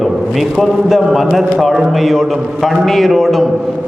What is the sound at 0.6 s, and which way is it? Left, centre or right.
A man's voice, centre.